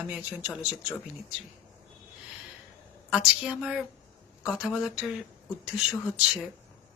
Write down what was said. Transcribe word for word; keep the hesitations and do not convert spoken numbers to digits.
আমি একজন চলচ্চিত্র অভিনেত্রী। আজকে আমার কথা বলাটার উদ্দেশ্য হচ্ছে।